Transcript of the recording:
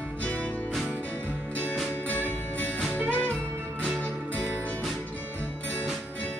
(no speech)